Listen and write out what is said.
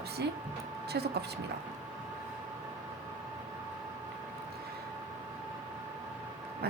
값이 최소값입니다.